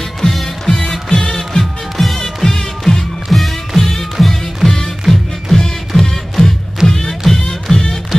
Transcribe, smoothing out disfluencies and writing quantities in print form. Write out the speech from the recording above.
(no speech)